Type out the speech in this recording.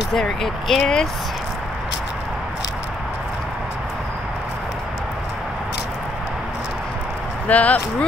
There it is. The